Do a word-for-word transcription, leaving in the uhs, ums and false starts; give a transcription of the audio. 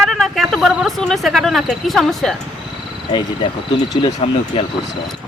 কাটো না কে? এত বড় বড় চুল হয়েছে, কাটো না কে? কি সমস্যা? এই যে দেখো, তুমি চুলের সামনেও খেয়াল করছো।